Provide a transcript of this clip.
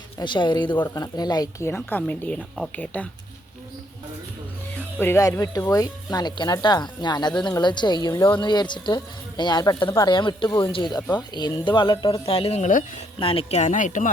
Share ചെയ്ത് കൊടുക്കണം. പിന്നെ ലൈക്ക് ചെയ്യണം, കമൻറ്റ് ചെയ്യണം. ഓക്കെ കേട്ടാ. ഒരു കാര്യം വിട്ടുപോയി, നനയ്ക്കണം കേട്ടാ. ഞാനത് നിങ്ങൾ ചെയ്യുമല്ലോ എന്ന് വിചാരിച്ചിട്ട് ഞാൻ പെട്ടെന്ന് പറയാൻ വിട്ടുപോവുകയും ചെയ്തു. അപ്പോൾ എന്ത് വളം ഇട്ട് കൊടുത്താലും നിങ്ങൾ നനയ്ക്കാനായിട്ട്.